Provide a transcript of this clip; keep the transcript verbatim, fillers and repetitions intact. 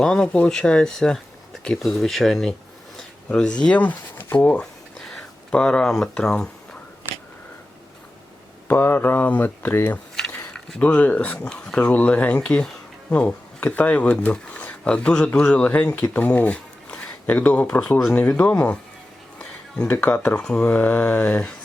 Плану виходить. Такий тут звичайний роз'єм. По параметрам. Параметри. Дуже, скажу, легенький. Ну, в Китаї видно. Але дуже-дуже легенький, тому як довго прослужить, невідомо. Індикатор е,